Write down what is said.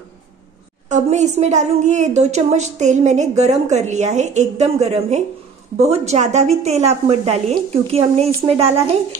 अब मैं इसमें डालूंगी ये 2 चम्मच तेल मैंने गरम कर लिया है, एकदम गरम है। बहुत ज़्यादा भी तेल आप मत डालिए क्योंकि हमने इसमें डाला है।